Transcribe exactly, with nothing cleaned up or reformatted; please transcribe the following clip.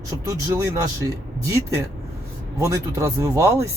Щоб тут жили наші діти, вони тут розвивалися.